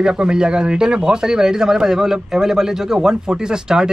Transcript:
भी आपको मिल जाएगा। रिटेल में बहुत सारी वैरायटीज हमारे पास अवेलेबल है जो कि 140 से स्टार्ट है।